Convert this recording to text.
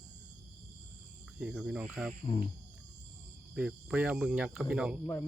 โอเคครับพี่น้องครับ เลขพญาบึ้งยักษ์ครับพี่น้อง